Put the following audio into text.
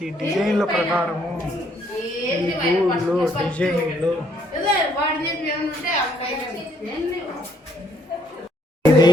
ఈ డిజైన్ల ప్రకారము ఈ గూళ్ళు డిజైన్లు.